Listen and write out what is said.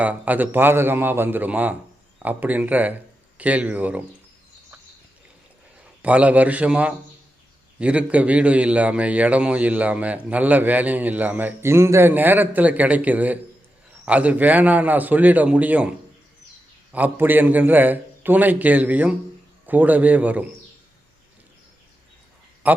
அது பாதகமாக வந்துடுமா அப்படின்ற கேள்வி வரும். பல வருஷமாக இருக்க வீடும் இல்லாமல், இடமும் இல்லாமல், நல்ல வேலையும் இல்லாமல் இந்த நேரத்தில் கிடைக்கிது, அது வேணாம் நான் சொல்லிட முடியும் அப்படி என்கின்ற துணை கேள்வியும் கூடவே வரும்.